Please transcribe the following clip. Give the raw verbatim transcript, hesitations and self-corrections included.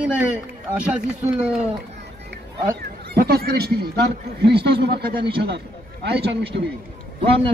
Așa zisul, pe toți creștinii, dar Hristos nu va cădea niciodată. Aici nu știu ei. Doamne.